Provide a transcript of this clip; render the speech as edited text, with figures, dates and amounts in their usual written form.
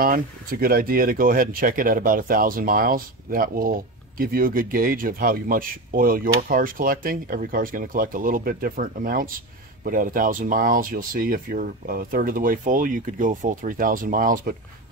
On, it's a good idea to go ahead and check it at about 1,000 miles. That will give you a good gauge of how much oil your car's collecting. Every car's going to collect a little bit different amounts, but at 1,000 miles, you'll see if you're a third of the way full, you could go full 3,000 miles, but